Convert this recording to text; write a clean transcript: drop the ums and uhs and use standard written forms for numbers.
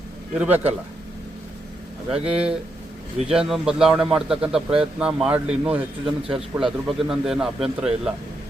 ಇರಬೇಕಲ್ಲ. ಹಾಗಾಗಿ ವಿಜಯೇಂದ್ರನ ಬದಲಾವಣೆ ಮಾಡ್ತಕ್ಕಂಥ ಪ್ರಯತ್ನ ಮಾಡಲಿ, ಇನ್ನೂ ಹೆಚ್ಚು ಜನ ಸೇರಿಸ್ಕೊಳ್ಳಿ, ಅದ್ರ ಬಗ್ಗೆ ನಂದೇನು ಅಭ್ಯಂತರ ಇಲ್ಲ.